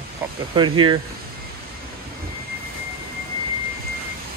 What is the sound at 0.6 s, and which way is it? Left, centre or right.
Speech, centre.